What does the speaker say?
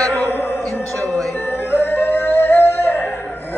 Enjoy.